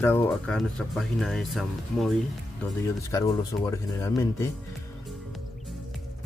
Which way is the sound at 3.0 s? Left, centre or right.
Centre.